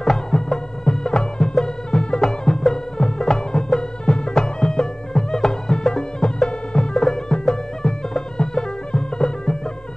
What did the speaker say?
(no speech)